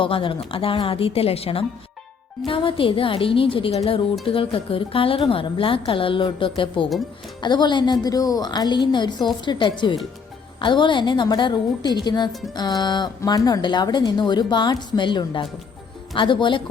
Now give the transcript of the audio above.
പോകാൻ തുടങ്ങും. അതാണ് ആദ്യത്തെ ലക്ഷണം. രണ്ടാമത്തേത് അഡീനിയം ചെടികളുടെ റൂട്ടുകൾക്കൊക്കെ ഒരു കളറ് മാറും, ബ്ലാക്ക് കളറിലോട്ടൊക്കെ പോകും. അതുപോലെ തന്നെ അതൊരു അളിയുന്ന ഒരു സോഫ്റ്റ് ടച്ച് വരും. അതുപോലെ തന്നെ നമ്മുടെ റൂട്ട് ഇരിക്കുന്ന മണ്ണുണ്ടല്ലോ, അവിടെ നിന്ന് ഒരു ബാഡ് സ്മെല്ലുണ്ടാകും. അതുപോലെ.